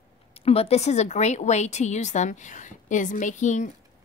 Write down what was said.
But this is a great way to use them, is making